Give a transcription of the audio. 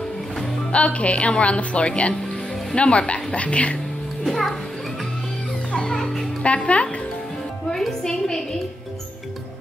Okay, and we're on the floor again. No more backpack. Backpack? What are you saying, baby?